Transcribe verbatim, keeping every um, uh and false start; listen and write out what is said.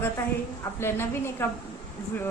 स्वागत आहे आपल्या नवीन एका.